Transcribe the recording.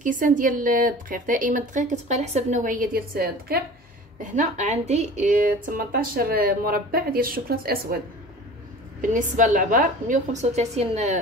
كيسان ديال الدقيق. دائما الدقيق كتبقى على حسب النوعية ديال الدقيق. هنا عندي 18 مربع ديال الشوكولاتة الأسود. بالنسبة للعبار 135.